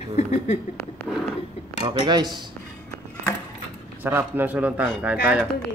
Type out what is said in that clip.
Okay guys. Sarap ng sulantang. Kain tayo.